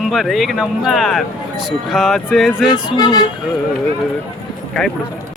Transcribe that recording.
Number, एक number. सुखाचे जे सुख. काय पुढे?